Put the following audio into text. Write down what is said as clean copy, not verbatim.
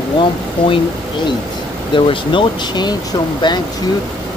1.8. There was no change from bank 2.